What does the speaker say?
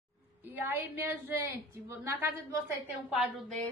E aí, minha gente, na casa de vocês tem um quadro desse?